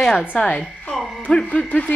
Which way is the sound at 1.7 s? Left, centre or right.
Left.